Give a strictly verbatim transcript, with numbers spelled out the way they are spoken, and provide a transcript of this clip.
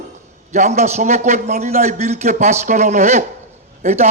যে আমরা শ্রমকোড মানি না, এই বিলকে পাস করানো হোক। এটা।